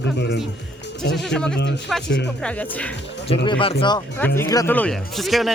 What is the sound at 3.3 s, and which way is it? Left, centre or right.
Speech, left.